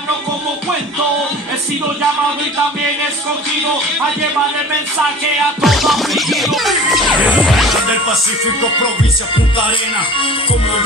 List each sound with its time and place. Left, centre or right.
5.6 s music: centre
9.7 s music: centre